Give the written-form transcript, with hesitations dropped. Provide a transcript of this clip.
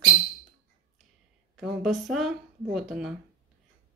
Колбаса, вот она.